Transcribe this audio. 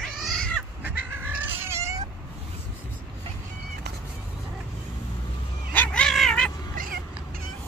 (no speech)